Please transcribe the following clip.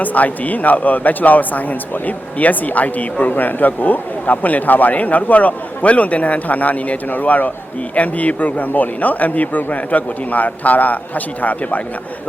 IT နောက် Bachelor of Science ပေါ့လေ BSc IT program အတွက်ကိုဒါဖွင့်လှစ်ထားပါတယ်။နောက်တစ်ခုကတော့ဘွဲ့လွန်သင်တန်းဌာနအနေနဲ့ကျွန်တော်တို့ကတော့ဒီ MBA program ပေါ့လေနော် MBA program အတွက်ကိုဒီမှာထားရှိထားတာဖြစ်ပါတယ်ခင်ဗျ။